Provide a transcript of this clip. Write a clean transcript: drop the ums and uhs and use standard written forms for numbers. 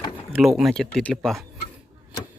โลกน่าจะติดหรือเปล่า